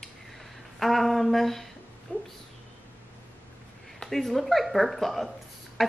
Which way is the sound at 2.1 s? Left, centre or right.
Left.